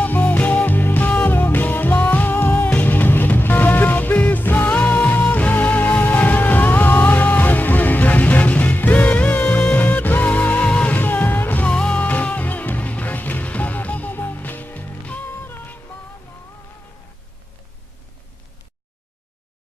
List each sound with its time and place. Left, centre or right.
0.0 s music: left
11.0 s music: left
11.6 s music: centre; by 14.9 s left
15.2 s music: left